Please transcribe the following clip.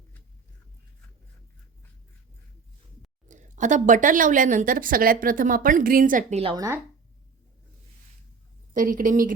आता बटर लावल्यानंतर सगळ्यात प्रथम आपण ग्रीन चटणी लावणार. तर इकडे मी